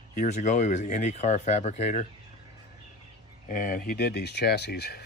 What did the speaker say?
Years ago, he was an IndyCar fabricator, and he did these chassis.